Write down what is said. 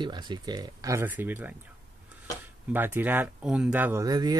Así que a recibir daño. Va a tirar un dado de 10.